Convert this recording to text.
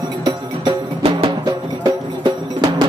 (no speech)